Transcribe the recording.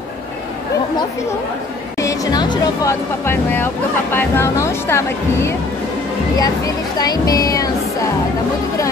Mó filão. A gente não tirou foto do Papai Noel, porque o Papai Noel não estava aqui. E a fila está imensa, está muito grande.